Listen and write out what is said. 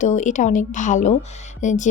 তো এটা অনেক ভালো যে।